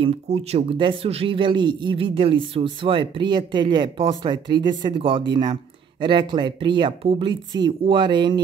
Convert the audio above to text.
Im kuću gde su živeli i videli su svoje prijatelje posle 30 godina, rekla je Prija publici u areni.